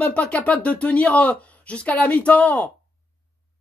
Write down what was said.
Même pas capables de tenir jusqu'à la mi-temps.